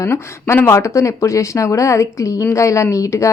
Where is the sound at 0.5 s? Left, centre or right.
Left.